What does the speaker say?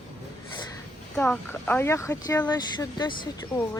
Так, а я хотела еще 10 овощей.